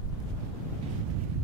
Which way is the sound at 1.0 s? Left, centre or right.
Right.